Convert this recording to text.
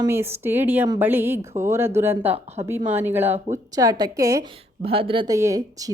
Stadium ಬಳಿ ಘೋರ ದುರಂತ. ಅಭಿಮಾನಿಗಳ ಹುಚ್ಚಾಟಕ್ಕೆ ಭದ್ರತೆಯೇ.